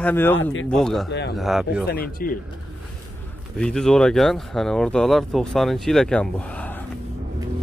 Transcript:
Hamma yo'q bo'lgan. Gap yo'q. 90-yil. Вид i zo'r ekan. Ana, o'rtoqlar, 90-yil ekan bu.